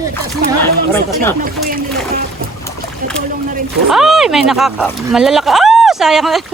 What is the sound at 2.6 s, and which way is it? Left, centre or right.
Boat, centre.